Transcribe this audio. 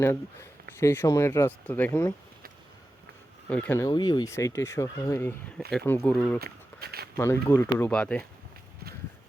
সেই সময়ের রাস্তা দেখেন নাই, ওইখানে ওই ওই সাইডে সহ এখন গরু, মানুষ গরু টরু বাঁধে।